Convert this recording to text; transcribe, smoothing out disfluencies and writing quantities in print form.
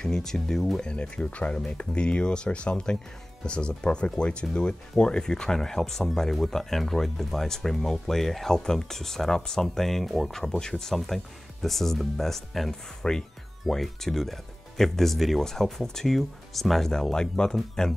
You need to do, and if you're trying to make videos or something, this is a perfect way to do it. Or if you're trying to help somebody with an Android device remotely, help them to set up something or troubleshoot something, this is the best and free way to do that. If this video was helpful to you, smash that like button and